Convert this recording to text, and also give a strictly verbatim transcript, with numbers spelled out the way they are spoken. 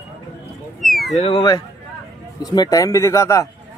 ये देखो भाई, इसमें टाइम भी दिखाता।